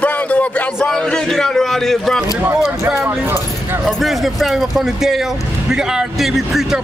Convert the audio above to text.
Brown up. I'm Brown, get out of here, Brown. The Gordon family, original family from the Dale. We got RD, we creeped up.